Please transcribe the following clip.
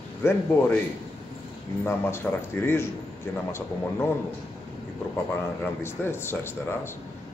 Δεν μπορεί να μας χαρακτηρίζουν και να μας απομονώνουν οι προπαγανδιστές της αριστεράς.